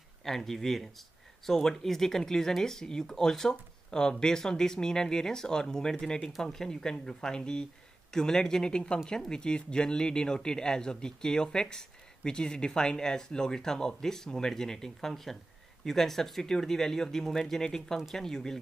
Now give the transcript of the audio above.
and the variance. So what is the conclusion is, you also based on this mean and variance or moment generating function, you can define the cumulative generating function, which is generally denoted as of the k of x, which is defined as logarithm of this moment generating function. You can substitute the value of the moment generating function, you will